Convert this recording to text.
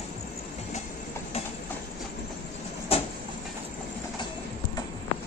(no speech)